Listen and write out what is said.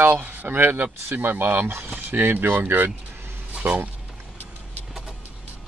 Now I'm heading up to see my mom. She ain't doing good. So.